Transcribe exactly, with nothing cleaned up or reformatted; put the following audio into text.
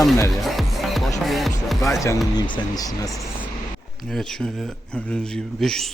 Ver ya. Başım gözüm üstüne. Vay canım iyiyim, senin işin nasıl? Evet, şöyle gördüğünüz gibi beş yüz.